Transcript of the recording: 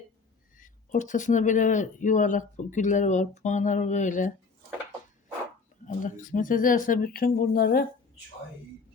Ortasında böyle yuvarlak gülleri var. Puanları böyle. Allah kısmet ederse bütün bunları.